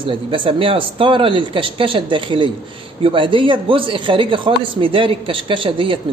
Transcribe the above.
دي بسميها ستارة للكشكشه الداخلية. يبقى ديت جزء خارجي خالص مداري الكشكشه ديت من.